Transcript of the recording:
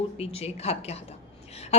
નીચે ખાબક્યા હતા.